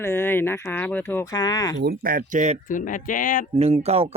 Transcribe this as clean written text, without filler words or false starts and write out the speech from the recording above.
เลยนะคะ เบอร์โทรค่ะ 087 087 19